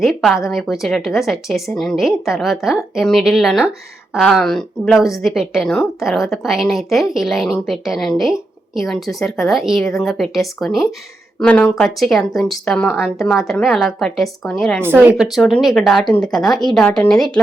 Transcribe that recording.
పాదం వైపు వచ్చేటట్టుగా సెట్ చేశానండి. తర్వాత మిడిల్లోన బ్లౌజ్ది పెట్టాను. తర్వాత పైన అయితే ఈ లైనింగ్ పెట్టానండి. ఇవన్నీ చూసారు కదా, ఈ విధంగా పెట్టేసుకొని మనం ఖర్చుకి ఎంత ఉంచుతామో అంత మాత్రమే అలా పట్టేసుకొని రండి. సో ఇప్పుడు చూడండి, ఇక్కడ డాట్ ఉంది కదా, ఈ డాట్ అనేది ఇట్లా.